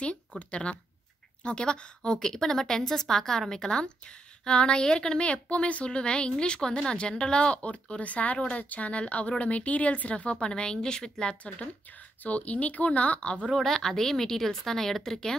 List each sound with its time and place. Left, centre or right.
0.4 s a woman's voice: left
12.2 s a woman's voice: left
13.7 s a woman's voice: centre